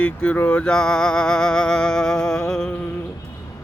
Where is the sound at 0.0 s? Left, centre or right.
Centre.